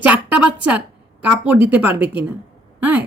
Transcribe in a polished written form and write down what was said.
চারটা বাচ্চার কাপড় দিতে পারবে কিনা, হ্যাঁ।